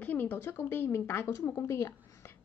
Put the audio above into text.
Khi mình tổ chức công ty, mình tái cấu trúc một công ty ạ.